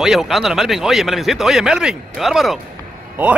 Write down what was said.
Oye, buscándole Melvin. Oye, Melvincito. Oye, Melvin. ¡Qué bárbaro! Oye.